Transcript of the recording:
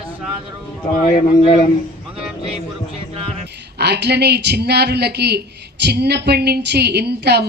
మంగళం. అట్లనే ఈ చిన్నారులకి చిన్నప్పటి నుంచి ఇంత.